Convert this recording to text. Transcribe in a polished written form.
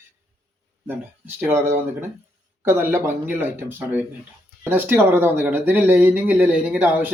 ഇതുണ്ട്. Next colour വന്നിരിക്കണേ. ഒക്കെ നല്ല ഭംഗിയുള്ള ഐറ്റംസ് ആണ് വരുന്നത് കേട്ടോ. Next colour വന്നിരിക്കണത്. ഇതിന് ലൈനിങ് ഇല്ല, ലൈനിങ്ങിന്റെ ആവശ്യം.